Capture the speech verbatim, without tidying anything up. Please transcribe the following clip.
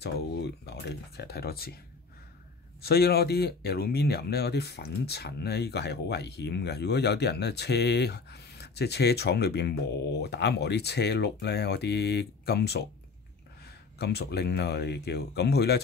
就嗱，我哋其實睇多次。所以咧，嗰啲 aluminium 咧，嗰啲粉塵咧，呢個係好危險嘅。如果有啲人咧車即係車廠裏邊磨打磨啲車轆咧，嗰啲金屬金屬鈴啦，我哋叫，咁佢咧。